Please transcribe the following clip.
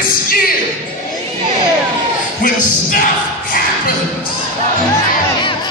This year, when stuff happens,